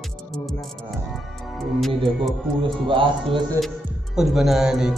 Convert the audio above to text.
Mummy देखो पूरे सुबह, आज सुबह से कुछ बनाया नहीं।